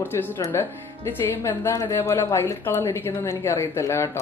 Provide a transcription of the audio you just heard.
മുറിച്ച് വെച്ചിട്ടുണ്ട്. ഇത് ചെയ്യുമ്പോൾ എന്താണ് ഇതേപോലെ വയലറ്റ് കളറിലിരിക്കുന്നതെന്ന് എനിക്കറിയത്തില്ല കേട്ടോ.